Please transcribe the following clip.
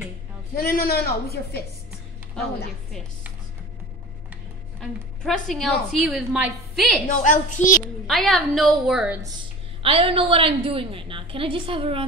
No, with your fist. Oh, with your fist. I'm pressing LT with my fist. No, LT. I have no words. I don't know what I'm doing right now. Can I just have a round?